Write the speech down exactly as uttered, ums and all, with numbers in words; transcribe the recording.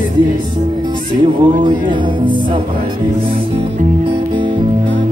Здесь сегодня собрались.